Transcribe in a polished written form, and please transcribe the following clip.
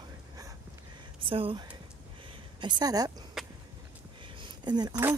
So I sat up, and then all of